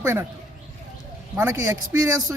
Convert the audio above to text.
పోయినట్లు. మనకి ఎక్స్పీరియన్స్.